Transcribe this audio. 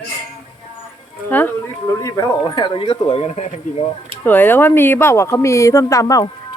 ฮะ เรารีบไปบอกว่าตรงนี้ก็สวยกันนะจริงๆแล้ว สวยแล้วว่ามีเปล่าวะเขามีส้มตำเปล่า